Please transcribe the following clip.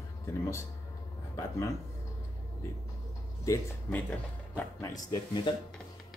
Tenemos a Batman de Death Metal, Dark Knights Death Metal.